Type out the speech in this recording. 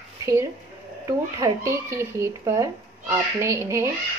फिर 230 की हीट पर आपने इन्हें